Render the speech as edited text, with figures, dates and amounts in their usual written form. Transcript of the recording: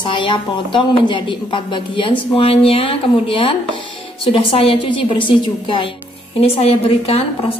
Saya potong menjadi 4 bagian semuanya, kemudian sudah saya cuci bersih juga ya. Ini saya berikan.